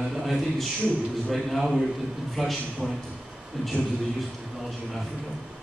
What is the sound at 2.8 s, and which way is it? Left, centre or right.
Speech, centre.